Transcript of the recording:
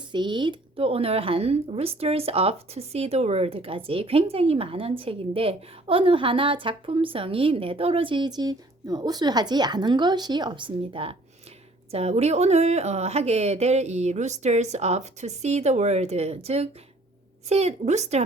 Seed, 또 오늘 한 Roosters Off to See the World까지 굉장히 많은 책인데 어느 하나 작품성이 네, 떨어지지 우수하지 않은 것이 없습니다. 자, 우리 오늘 하게 될 이 Roosters Off to See the World, 즉 새 rooster.